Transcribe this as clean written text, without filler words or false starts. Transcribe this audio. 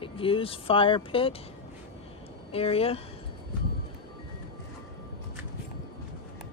Views, fire pit area.